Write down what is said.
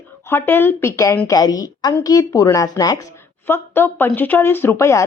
Hotel Pick and Carry, Ankit Purna snacks, फक्त 45 रुपयात.